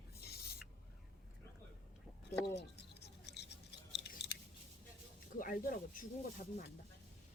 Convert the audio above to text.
또 그거 알더라고. 죽은 거 잡으면 안 돼.